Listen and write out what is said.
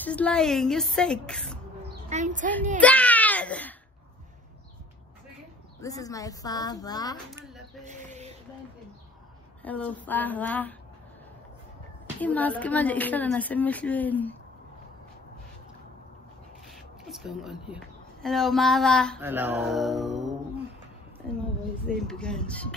She's lying. You're 6. I'm 10 years. Dad! This is my father. Hello, father. Imask manje ihlala nasemehlweni. What's going on here? Hello, mother. Hello. My voice embi kanje.